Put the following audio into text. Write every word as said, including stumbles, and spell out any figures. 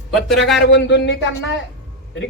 पत्रकार बंधूंनी त्यांना.